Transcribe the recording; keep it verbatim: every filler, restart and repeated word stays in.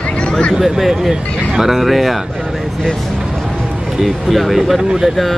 Baju baik-baik punya. Barang rare lah. Barang rare, serius. Okey, okey, baik. Baru dah ada.